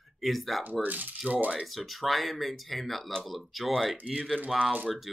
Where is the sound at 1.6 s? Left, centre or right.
Centre.